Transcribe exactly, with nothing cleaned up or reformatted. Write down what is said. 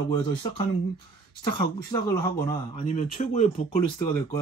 해서 시작하는 시작하고 시작을 하거나 아니면 최고의 보컬리스트가 될 거야.